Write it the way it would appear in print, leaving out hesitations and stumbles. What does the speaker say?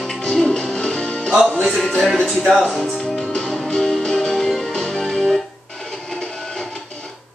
2. Oh, at least I get to enter the 2000s.